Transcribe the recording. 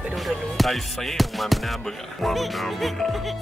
ไปดูเดี๋ยวรู้ ใจซีออกมามันน่าเบื่อ มามันน่าเบื่อ